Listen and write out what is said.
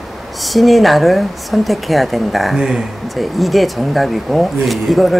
신이 나를 선택해야 된다. 네. 이제 이게 정답이고 예, 예. 이거를.